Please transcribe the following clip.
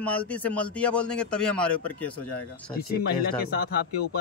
मालती से मलतिया बोल देंगे तभी हमारे ऊपर केस हो जाएगा। किसी महिला के साथ आपके ऊपर।